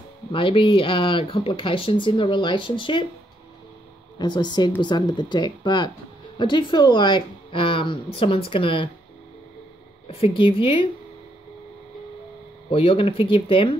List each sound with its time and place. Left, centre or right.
0.3 s speech: centre
4.2 s speech: centre
10.0 s speech: left
12.7 s speech: left